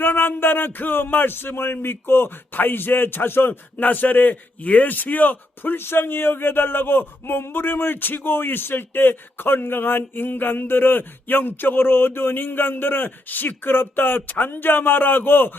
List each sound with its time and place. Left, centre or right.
0.0 s speech: left